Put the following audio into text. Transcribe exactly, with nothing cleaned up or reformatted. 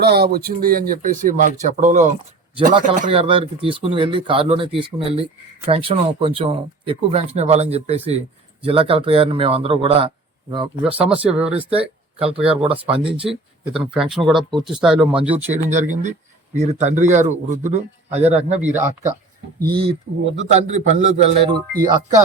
కూడా వచ్చింది అని చెప్పేసి మాకు చెప్పడంలో జిల్లా కలెక్టర్ గారి దగ్గరికి తీసుకుని వెళ్ళి, కారులోనే తీసుకుని వెళ్ళి పెన్షన్ కొంచెం ఎక్కువ పెన్షన్ ఇవ్వాలని చెప్పేసి జిల్లా కలెక్టర్ గారిని మేము అందరూ కూడా సమస్య వివరిస్తే కలెక్టర్ గారు కూడా స్పందించి ఇతనికి పెన్షన్ కూడా పూర్తి స్థాయిలో మంజూరు చేయడం జరిగింది. వీరి తండ్రి గారు వృద్ధుడు, అదే రకంగా వీరి అక్క, ఈ వృద్ధ తండ్రి పనిలోకి వెళ్ళలేరు. ఈ అక్క.